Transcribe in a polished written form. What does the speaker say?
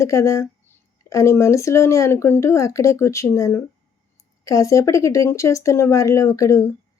కదా అని మనసులోనే అనుకుంటూ అక్కడే కూర్చున్నాను. కాసేపటికి డ్రింక్ చేస్తున్న వారిలో ఒకడు.